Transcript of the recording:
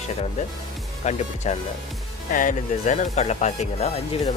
விஷயத்தை வந்து கண்டுபிடிச்சாங்க. அண்ட் இந்த ஜெனர் கார்டில் பார்த்தீங்கன்னா 5 விதமான.